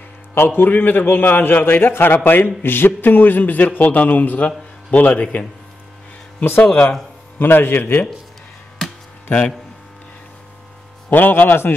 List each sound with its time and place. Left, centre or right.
0.3 s a man's voice: left
6.4 s a man's voice: left
6.7 s a man's voice: left
7.3 s a man's voice: left
11.1 s a man's voice: left